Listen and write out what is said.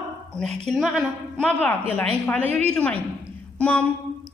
ونحكي المعنى مع بعض. يلا عينكم علي وعيدوا معي. Mom.